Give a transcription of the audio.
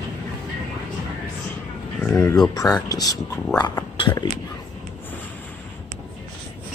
I'm gonna go practice some karate.